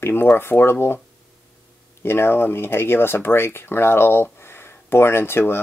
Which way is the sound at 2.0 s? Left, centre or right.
Left.